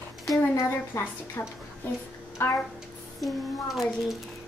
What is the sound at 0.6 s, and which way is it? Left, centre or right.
Speech, left.